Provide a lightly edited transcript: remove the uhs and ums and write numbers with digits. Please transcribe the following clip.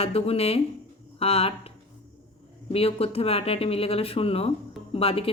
4 দুগুণে 8, বিয়োগ করতে হবে, 8 8 মিলে গেল 0, বাদিকে।